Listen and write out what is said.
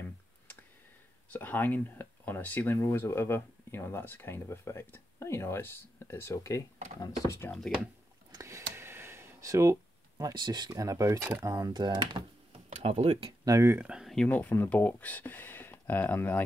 sort of hanging on a ceiling rose or whatever, you know, that's the kind of effect. And, you know, it's okay, and it's just jammed again. So let's just get in about it and have a look. Now, you'll note from the box and the